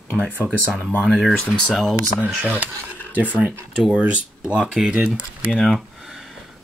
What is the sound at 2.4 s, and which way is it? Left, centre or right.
Speech, right.